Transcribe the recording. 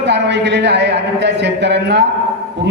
कारवाई केलेली आहे आणि त्या शेतकऱ्यांना.